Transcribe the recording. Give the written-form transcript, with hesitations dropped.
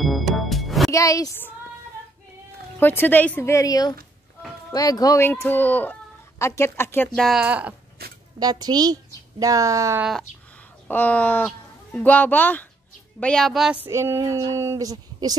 Guys, for today's video, we're going to akyat the tree, the guava, bayabas in, you see.